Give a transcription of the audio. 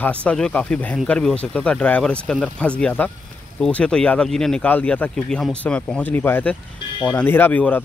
हादसा जो है काफ़ी भयंकर भी हो सकता था। ड्राइवर इसके अंदर फंस गया था तो उसे तो यादव जी ने निकाल दिया था, क्योंकि हम उस समय पहुंच नहीं पाए थे और अंधेरा भी हो रहा था।